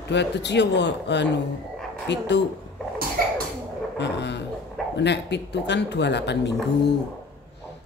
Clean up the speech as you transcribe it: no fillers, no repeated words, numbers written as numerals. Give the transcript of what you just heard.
27 ya anu 7. Heeh. Nek 7 kan 28 minggu.